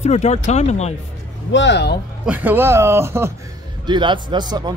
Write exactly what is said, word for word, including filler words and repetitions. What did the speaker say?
Through a dark time in life. Well, well, dude, that's that's something I'm